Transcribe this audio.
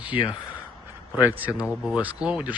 Є проекція на лобове скло.